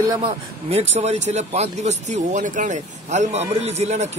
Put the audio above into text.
જિલ્લામાં મેઘ સવારી છેલ્લા 5 દિવસથી હોવાને કારણે હાલમાં અમરેલી જિલ્લાના